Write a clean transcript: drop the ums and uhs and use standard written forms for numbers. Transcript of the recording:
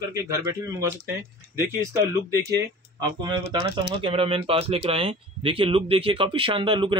करके घर बैठे भी मंगवा सकते हैं। देखिए इसका लुक देखिए, आपको मैं बताना चाहूँगा, कैमरामैन पास लेकर आए हैं। देखिए लुक देखिए, काफ़ी शानदार लुक।